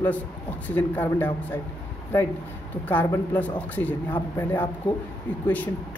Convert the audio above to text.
Plus oxygen carbon dioxide, right. तो carbon plus oxygen, यहाँ पे पहले आपको इक्वेशन।